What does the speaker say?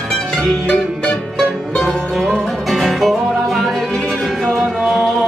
自由民権運動のとらわれ人の。